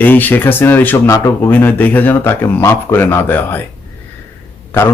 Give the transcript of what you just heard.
এই শেখ হাসিনার এইসব নাটক অভিনয় দেখে যেন তাকে মাফ করে না দেওয়া হয়। কারণ।